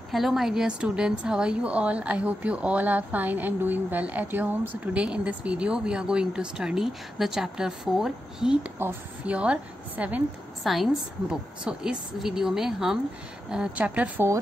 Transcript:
Hello my dear students, how are you all? I hope you all are fine and doing well at your home. So today in this video we are going to study the chapter 4, heat of your 7th science book. So इस video में हम chapter 4